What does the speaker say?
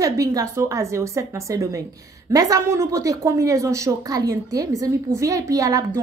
Bingaso a 07 nan Sendomeng. Mes amours, nou pote konbinezon cho caliente, mezanmi, pou VIP a l ap gen.